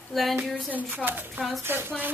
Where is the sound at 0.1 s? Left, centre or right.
Centre.